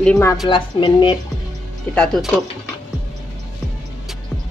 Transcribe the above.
15 menit kita tutup.